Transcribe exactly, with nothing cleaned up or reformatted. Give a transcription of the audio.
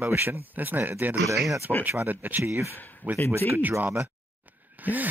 Emotion, isn't it? At the end of the day, that's what we're trying to achieve with, with good drama. Yeah.